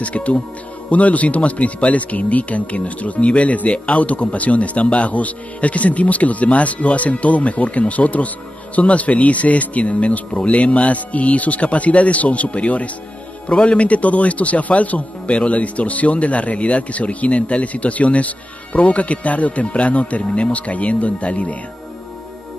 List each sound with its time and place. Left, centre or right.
0.0 s a man's voice: left